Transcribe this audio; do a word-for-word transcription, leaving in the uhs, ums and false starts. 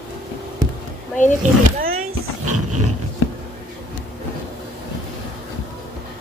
Mainit ito guys.